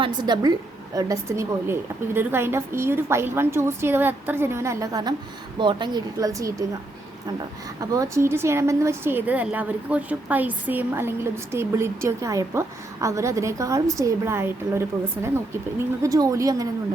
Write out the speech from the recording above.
മനസ്സ് double destiny പോലെ. അപ്പോൾ ഇവരൊരു കൈൻഡ് ഓഫ് ഈ ഒരു പൈൽ 1 ചൂസ് ചെയ്തവർ അത്ര ജെനുവൻ അല്ല. കാരണം ബോട്ടം കിട്ടിയിട്ടുള്ളത് ചീറ്റിങ്ങാണ് കണ്ടോ. അപ്പോൾ ചീറ്റ് ചെയ്യണമെന്ന് വെച്ച് ചെയ്തതല്ല, അവർക്ക് കുറച്ച് പൈസയും അല്ലെങ്കിൽ ഒരു സ്റ്റെബിലിറ്റിയൊക്കെ ആയപ്പോൾ അവർ അതിനേക്കാളും സ്റ്റേബിളായിട്ടുള്ള ഒരു പേഴ്സണെ നോക്കിപ്പോയി. നിങ്ങൾക്ക് ജോലി അങ്ങനെയൊന്നും.